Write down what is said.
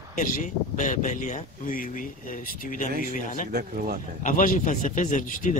Jî belî ye, mûyê wî, stûyê wî de mûyê wî hene. Всегда крылатая. Eva jî felsefe Zerduştî de.